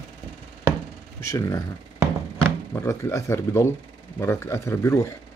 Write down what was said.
وشلناها. مرات الأثر بضل، مرات الأثر بيروح.